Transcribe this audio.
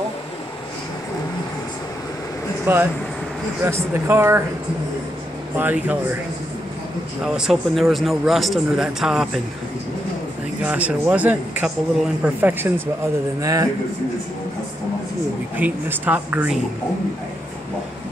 But the rest of the car, body color. I was hoping there was no rust under that top, and thank gosh there wasn't. A couple little imperfections, but other than that, we'll be painting this top green.